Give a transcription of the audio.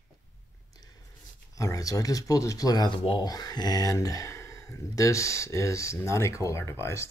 Alright, so I just pulled this plug out of the wall, and this is not a Kohler device.